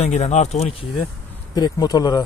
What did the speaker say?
Gelen artı 12'yi de direkt motorlara.